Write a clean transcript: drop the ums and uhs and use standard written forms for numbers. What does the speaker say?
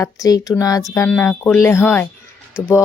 রাত্রে একটু নাচ গান না করলে হয় তো।